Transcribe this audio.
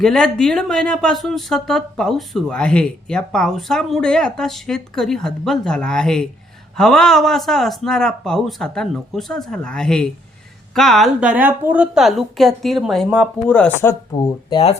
गेल्या 1.5 महिन्यापासून सतत पाऊस सुरू आहे. या पावसामुळे आता शेतकरी हतबल झाला आहे. हवा हवासा असणारा पाऊस आता नकोसा झाला आहे. काल दर्यापूर तालुक्यातील महिमापूर, असदपूर त्याच.